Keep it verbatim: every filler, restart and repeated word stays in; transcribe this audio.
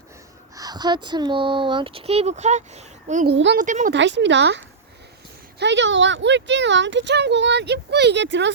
하여튼 뭐 왕피천 케이블카, 뭐 이거 오만 거 떼만 거 다 있습니다. 자, 이제 왕- 울진 왕피천 공원 입구 이제 들어.